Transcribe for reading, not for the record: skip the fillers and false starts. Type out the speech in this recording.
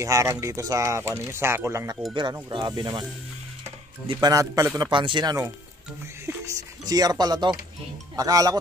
Harang dito sa kung ano yun, sako lang na cover, ano, grabe naman. Hindi pa natin pala ito napansin, ano. CR pala to. Akala ko.